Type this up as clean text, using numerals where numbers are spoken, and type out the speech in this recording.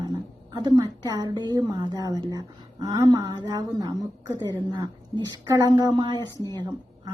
അത് മറ്റാരുടെയും മാതാവല്ല. ആ മാതാവ് നമുക്ക് തരുന്ന നിഷ്കളങ്കമായ സ്നേഹം.